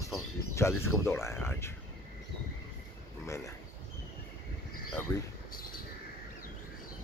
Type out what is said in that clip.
40 cup दौड़ाया आज मैंने अभी।